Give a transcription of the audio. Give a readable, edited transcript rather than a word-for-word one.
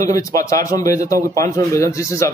कभी 400 में भेज देता हूँ, कभी 500 में भेज देता हूँ, जिस हिसाब।